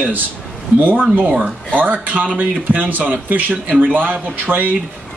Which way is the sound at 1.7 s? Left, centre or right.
Right.